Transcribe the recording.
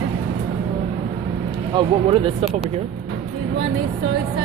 Oh, what is this stuff over here? This one is soy.